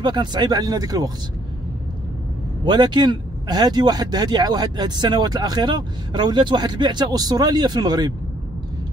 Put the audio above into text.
كانت صعيبة علينا ديك الوقت، ولكن هذه السنوات الأخيرة راه ولات واحد البعثة استراليه في المغرب.